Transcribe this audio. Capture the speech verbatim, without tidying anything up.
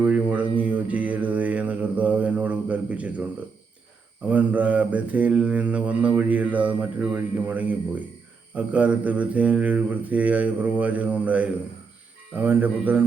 വഴി മടങ്ങുകയോ ചെയ്യരുത് എന്ന് കർത്താവ് എന്നോട് കൽപ്പിച്ചിട്ടുണ്ട്. അവൻ ബേഥേലിൽ നിന്ന് വന്ന വഴിയല്ലാതെ മറ്റൊരു വഴിക്ക് മടങ്ങിപ്പോയി. അക്കാലത്ത് ബേഥേലിൽ ഒരു വൃദ്ധയായ പ്രവാചകൻ ഉണ്ടായിരുന്നു. അവന്റെ പുത്രൻ.